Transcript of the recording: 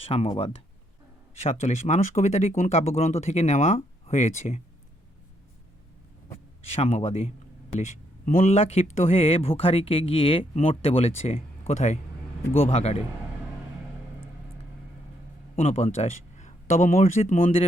সাম্যবাদ। 47, মানুষ কবিতাটি কোন কাব্যগ্রন্থ থেকে নেওয়া হয়েছে? সাম্যবাদী। মোল্লা ক্ষিপ্ত হয়ে ভুখারিকে গিয়ে মরতে বলেছে কোথায়? গোভাগাড়ে। 49, তব মসজিদ মন্দিরের।